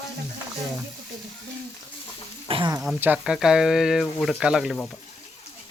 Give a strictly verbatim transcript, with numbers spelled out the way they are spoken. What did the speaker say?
आमच्या अक्का काय उडका लागले बाबा.